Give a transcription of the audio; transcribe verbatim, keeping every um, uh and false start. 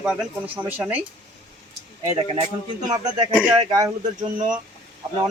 পারবেন, কোনো সমস্যা নেই। এই দেখেন, এখন কিন্তু আপনার দেখা যায় গায়ে হলুদের জন্য আপনার।